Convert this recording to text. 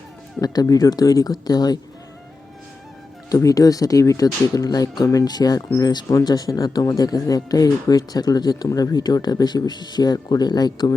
একটা ভিডিও তৈরি করতে হয়। তো ভিডিও সাথে ভিডিওতে কোনো like, comment, share, কোনো রেসপন্স আসে না। তোমাদের কাছে একটাই রিকোয়েস্ট থাকলো যে তোমরা ভিডিওটা বেশি বেশি শেয়ার করে লাইক, কমেন্ট।